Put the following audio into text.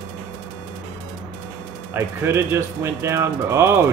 I could have just went down, but oh,